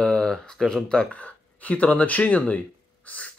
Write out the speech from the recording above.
Скажем так, хитро начиненный, с